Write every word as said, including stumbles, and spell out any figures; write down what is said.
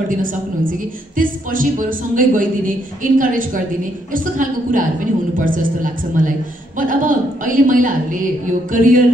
गरिदिन सक्नुहुन्छ कि त्यसपछि बरु सँगै गइदिने, इन्करेज गरिदिने, यस्तो खालको कुराहरू पनि हुनुपर्छ जस्तो लाग्छ मलाई। बट अब अहिले महिलाहरूले यो करियर।